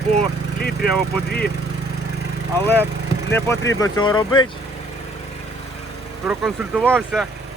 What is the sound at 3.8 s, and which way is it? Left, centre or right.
Speech, centre.